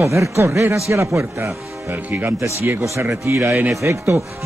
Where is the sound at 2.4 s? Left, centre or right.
Right.